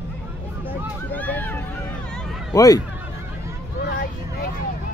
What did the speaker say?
Oi.